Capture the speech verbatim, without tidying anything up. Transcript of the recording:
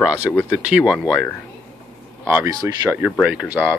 Cross it with the T one wire. Obviously shut your breakers off.